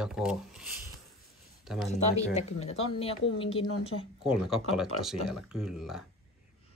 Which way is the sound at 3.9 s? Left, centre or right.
Left.